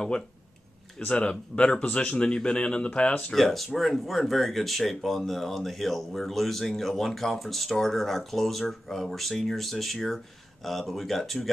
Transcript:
What is that a better position than you've been in the past? Or? Yes, we're in very good shape on the hill. We're losing one conference starter and our closer. We're seniors this year, but we've got two guys.